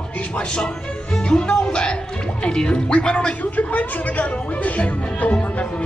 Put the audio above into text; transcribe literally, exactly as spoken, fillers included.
He's my son. You know that. I do. We went on a huge adventure together. We you don't remember.